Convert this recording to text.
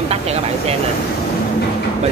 Tắt cho các bạn xem nè.